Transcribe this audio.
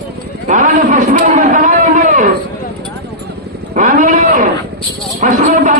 రావండి, first prize పెడతారా ఏంది? రామేడు ఫస్ట్ ప్రైజ్.